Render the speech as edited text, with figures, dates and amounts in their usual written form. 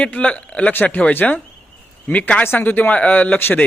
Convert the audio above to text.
नीट लक्षात ठेवायचं. मी काय सांगतो ते लक्ष दे.